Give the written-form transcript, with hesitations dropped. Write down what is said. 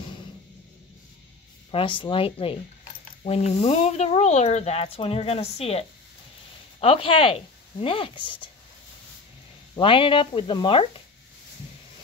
Press lightly. When you move the ruler, that's when you're going to see it. Okay, next. Line it up with the mark.